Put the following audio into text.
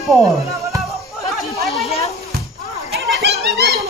4.